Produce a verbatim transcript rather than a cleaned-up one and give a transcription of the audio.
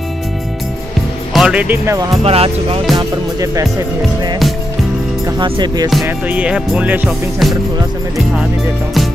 Already मैं वहाँ पर आ चुका हूँ जहाँ पर मुझे पैसे भेजने हैं, कहाँ से भेजने हैं। तो ये है बूनले शॉपिंग सेंटर, थोड़ा सा मैं दिखा भी देता हूँ।